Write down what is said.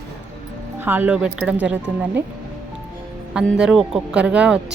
హాల్లో పెట్టడం జరుగుతుందండి. అందరూ ఒక్కొక్కరుగా వచ్చి.